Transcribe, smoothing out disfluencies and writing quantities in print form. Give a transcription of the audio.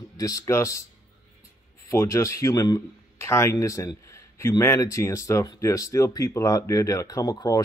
Disgust for just human kindness and humanity and stuff. There are still people out there that'll come across.